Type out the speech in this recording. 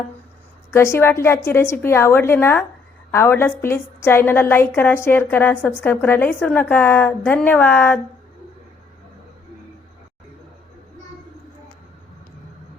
कशी वाटली आजची रेसिपी? आवडली ना? आवडल्यास प्लीज चॅनलला लाईक करा, शेअर करा, सबस्क्राईब करायला विसरू नका. धन्यवाद.